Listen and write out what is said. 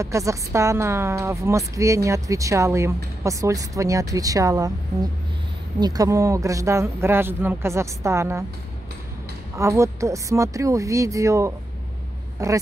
Казахстана в Москве не отвечало им, посольство не отвечало никому, гражданам Казахстана. А вот смотрю видео.